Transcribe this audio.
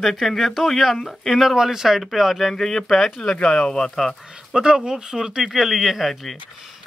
देखेंगे तो ये इनर वाली साइड पे आ जाएंगे, ये पैच लगाया हुआ था, मतलब खूबसूरती के लिए है जी।